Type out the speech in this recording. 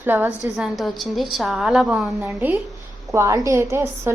Flowers డిజైన్తో వచ్చింది. చాలా బాగుందండి. క్వాలిటీ అయితే అస్సలు.